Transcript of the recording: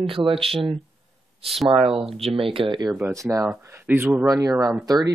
Collection Smile Jamaica earbuds. Now, these will run you around $30.